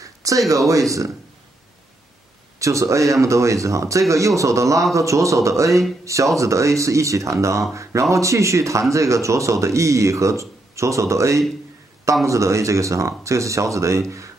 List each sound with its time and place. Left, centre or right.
0.0 s a sound: right
2.6 s speech: right
5.7 s speech: centre
6.0 s speech: right